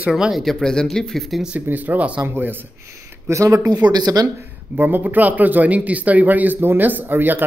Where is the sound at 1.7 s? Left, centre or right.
Right.